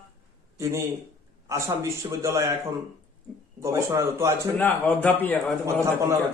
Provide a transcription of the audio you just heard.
যিনি আসাম বিশ্ববিদ্যালয়ে এখন গবেষণারত আছেন। না, অধ্যাপিকা। অধ্যাপনা।